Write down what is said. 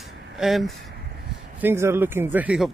And things are looking very